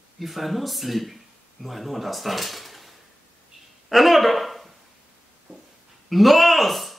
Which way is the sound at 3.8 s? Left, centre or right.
Centre.